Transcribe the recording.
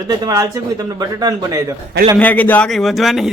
તો તમારે હાલશે કોઈ, તમને બટાટાનું બનાવી દો. એટલે મેં કીધું આ કઈ વધવા નહીં.